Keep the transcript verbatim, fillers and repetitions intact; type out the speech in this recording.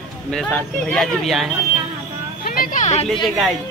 मेरे साथ भैया जी भी आए हैं, देख लीजिए गाइस।